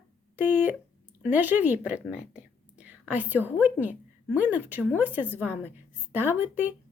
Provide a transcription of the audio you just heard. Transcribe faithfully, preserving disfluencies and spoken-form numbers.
Неживі предмети. А сьогодні ми навчимося з вами ставити.